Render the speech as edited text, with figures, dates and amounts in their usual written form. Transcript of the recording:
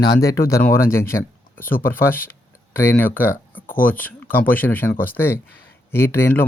Nanded to Dharmavaram junction super fast train యొక్క coach composition విషయానికి వస్తే ఈ ట్రైన్లో